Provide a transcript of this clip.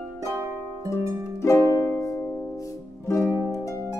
(no speech)